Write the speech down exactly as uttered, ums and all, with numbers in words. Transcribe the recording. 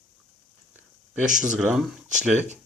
beş yüz gram çilek.